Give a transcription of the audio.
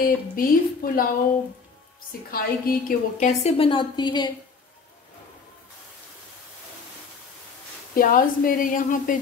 Beef pulao सिखाएगी कि वो कैसे बनाती है। प्याज मेरे यहाँ पे।